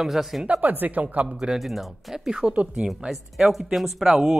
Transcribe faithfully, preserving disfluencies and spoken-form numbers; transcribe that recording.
Assim, não dá pra dizer que é um cabo grande não, é pichototinho, mas é o que temos pra hoje.